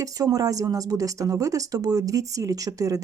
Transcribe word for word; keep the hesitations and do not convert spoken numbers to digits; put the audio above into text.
В цьому разі у нас буде становити з тобою дві цілих чотири.